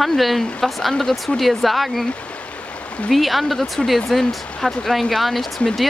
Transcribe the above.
Handeln, was andere zu dir sagen, wie andere zu dir sind, hat rein gar nichts mit dir